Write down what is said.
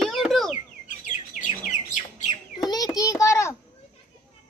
You do? তুমি কি করো?